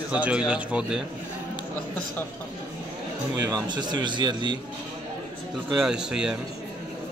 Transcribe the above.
Chodzi o ilość wody. Mówię wam, wszyscy już zjedli, tylko ja jeszcze jem.